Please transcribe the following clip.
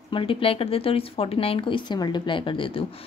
Multiply कर देते हो और इस 49 को इससे मल्टीप्लाई कर देते हो।